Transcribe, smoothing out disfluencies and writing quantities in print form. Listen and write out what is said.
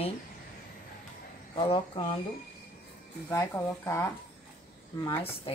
Colocando, vai colocar mais terra.